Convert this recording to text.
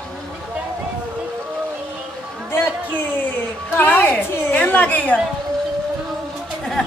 देखी कहै छी। केहन लागैया?